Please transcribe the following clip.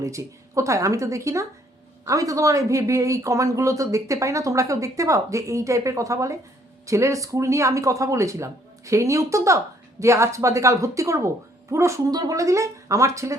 বলেছে। কোথায়? আমি তো দেখি না, আমি তো তোমার এই কমেন্টগুলো তো দেখতে পাই না। তোমরা কেউ দেখতে পাও যে এই টাইপের কথা বলে? ছেলের স্কুল নিয়ে আমি কথা বলেছিলাম, সেই নিয়ে উত্তর দাও যে আজ বাদে কাল ভর্তি করব, পুরো সুন্দর বলে দিলে আমার ছেলে।